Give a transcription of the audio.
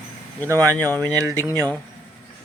Ginawa nyo, winelding nyo.